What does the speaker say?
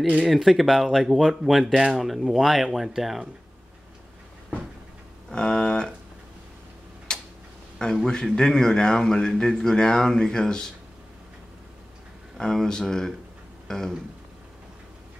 And think about like what went down and why it went down. I wish it didn't go down, but it did go down because I was a